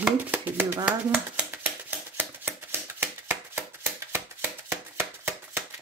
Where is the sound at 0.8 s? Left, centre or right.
Right.